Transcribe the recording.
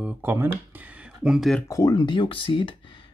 kommen. Und der Kohlendioxid